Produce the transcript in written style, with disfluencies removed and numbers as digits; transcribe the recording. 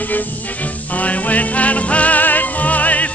I went and had my